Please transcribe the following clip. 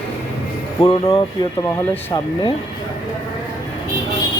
পুরনো প্রিয়তমা হলের সামনে।